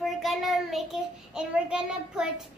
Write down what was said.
We're gonna make it, and we're gonna put